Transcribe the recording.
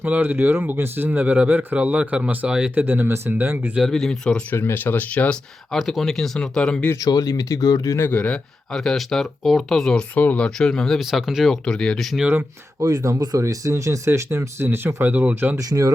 Diliyorum. Bugün sizinle beraber Krallar Karması AYT denemesinden güzel bir limit sorusu çözmeye çalışacağız. Artık 12. sınıfların birçoğu limiti gördüğüne göre arkadaşlar orta zor sorular çözmemde bir sakınca yoktur diye düşünüyorum. O yüzden bu soruyu sizin için seçtim. Sizin için faydalı olacağını düşünüyorum.